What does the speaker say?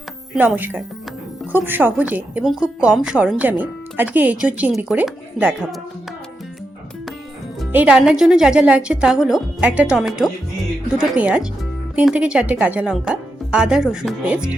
নমস্কার। খুব সহজে এবং খুব কম সরঞ্জামে আজকে এঁচোড় চিংড়ি করে দেখাবো। এই রান্নার জন্য যা যা লাগছে তা হলো একটা টমেটো, দুটো পেঁয়াজ, 3 থেকে 4টে কাঁচা লঙ্কা, আদা রসুন পেস্ট।